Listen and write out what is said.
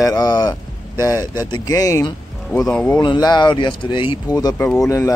That the Game was on Rolling Loud yesterday. He pulled up at Rolling Loud.